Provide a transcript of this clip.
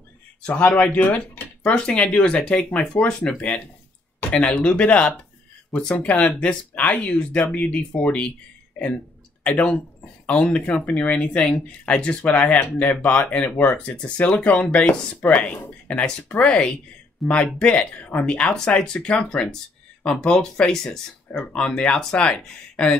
So how do I do it? First thing I do is I take my Forstner bit and I lube it up with some kind of this. I use WD-40, and I don't own the company or anything. I just what I happen to have bought, and it works. It's a silicone-based spray, and I spray my bit on the outside circumference on both faces on the outside. And